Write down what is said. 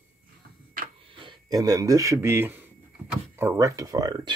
And then this should be our rectifier.